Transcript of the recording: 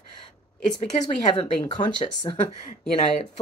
It's because we haven't been conscious, you know,